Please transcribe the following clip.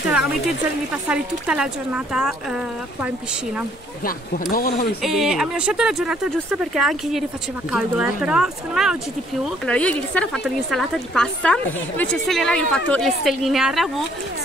Avevamo intenzione di passare tutta la giornata qua in piscina. L'acqua, no, no, non si vede. E abbiamo scelto la giornata giusta perché anche ieri faceva caldo, però secondo me oggi di più. Allora, io ieri sera ho fatto l'insalata di pasta, invece Selena io ho fatto le stelline al ragù.